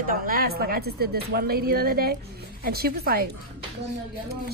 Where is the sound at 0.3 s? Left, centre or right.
Right.